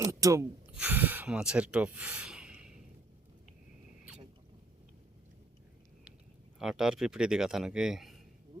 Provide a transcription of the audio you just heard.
টোপ, মাছের টোপ, আটার পিঁপড়ে দিয়ে গাঁথা নাকি?